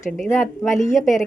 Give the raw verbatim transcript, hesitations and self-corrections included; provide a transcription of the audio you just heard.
ഇത് വലിയ പേര.